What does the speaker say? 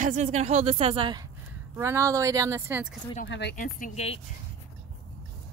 Husband's gonna hold this as I run all the way down this fence because we don't have an instant gate.